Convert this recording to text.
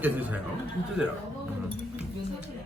드세요. 드세요.